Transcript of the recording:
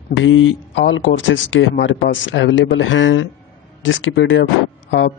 भी all courses के हमारे पास अवेलेबल हैं, जिसकी PDF आप।